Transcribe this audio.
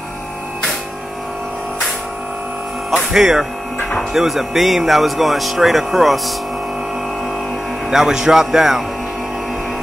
Up here, there was a beam that was going straight across that was dropped down.